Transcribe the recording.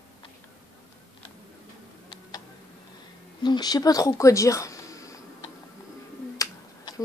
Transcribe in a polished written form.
Donc je sais pas trop quoi dire.